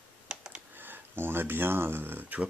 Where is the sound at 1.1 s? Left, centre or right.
Right.